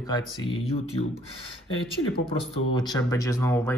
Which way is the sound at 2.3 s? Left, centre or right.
Left.